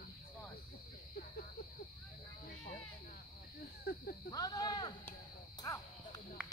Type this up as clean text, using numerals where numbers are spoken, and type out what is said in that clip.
It's fine. Runner! Out.